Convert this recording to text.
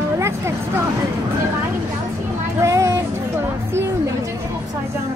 Let's get started. Wait for a few minutes. Upside down.